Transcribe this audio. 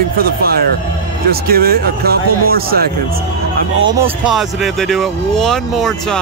For the fire. Just give it a couple more seconds. I'm almost positive they do it one more time.